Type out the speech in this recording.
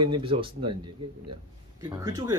있는 비서가 쓴다는 얘기 그냥. 그쪽에.